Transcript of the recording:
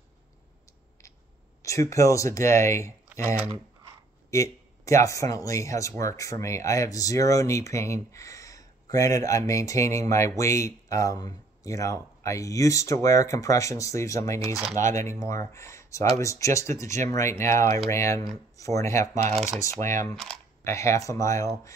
2 pills a day, and it definitely has worked for me. I have zero knee pain. Granted, I'm maintaining my weight. You know, I used to wear compression sleeves on my knees. I'm not anymore. So I was just at the gym right now. I ran 4.5 miles. I swam a half a mile.